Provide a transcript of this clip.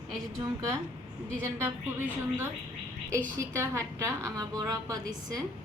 এই যে ঝুমকা ডিজাইনটা খুবই সুন্দর। এই সীতাহারটা আমার বড় আপা দিচ্ছে।